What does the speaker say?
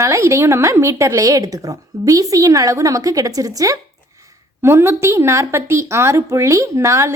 அதனால் இதையும் நம்ம மீட்டர்லேயே எடுத்துக்கிறோம். பிசியின் அளவு நமக்கு கிடைச்சிருச்சு 346.4.